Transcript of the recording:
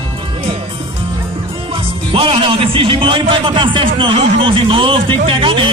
Bora, Arnaldo, esse gibão aí não vai botar certo não, viu? Gibãozinho novo, tem que pegar mesmo.